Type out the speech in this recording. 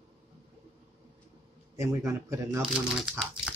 Then we're going to put another one on top.